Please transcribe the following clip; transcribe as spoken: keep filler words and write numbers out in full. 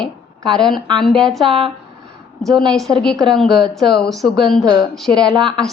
कारण आंब्याचा जो नैसर्गिक रंग, चव, सुगंध शिऱ्याला.